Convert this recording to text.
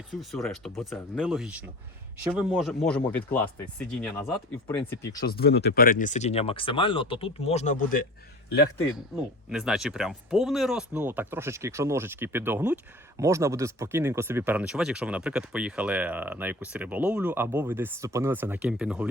Цю всю решту, бо це нелогічно. Ще ви можемо відкласти сидіння назад, і в принципі, якщо здвинути переднє сидіння максимально, то тут можна буде лягти, ну, не знаю, чи прям в повний рост, ну так трошечки, якщо ножички підогнуть, можна буде спокійненько собі переночувати, якщо ви, наприклад, поїхали на якусь риболовлю або ви десь зупинилися на кемпінгу.